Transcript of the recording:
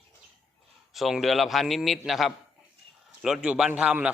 ส่งเดือนละพันนิดๆนะครับ รถอยู่บ้านถ้ำนะ